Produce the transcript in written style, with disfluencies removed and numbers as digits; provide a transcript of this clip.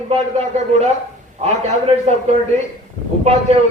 ఇవాటి దాకా కూడా ఆ cabinet sub committee ఉపాధ్యాయ.